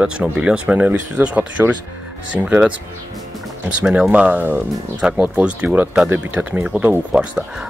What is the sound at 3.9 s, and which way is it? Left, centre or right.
Speech, centre.